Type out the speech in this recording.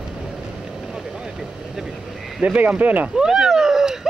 De pie, campeona.